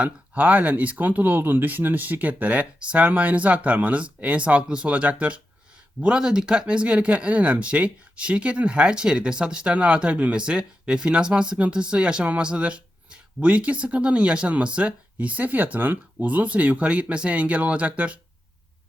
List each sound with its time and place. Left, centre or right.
0.0 s speech: right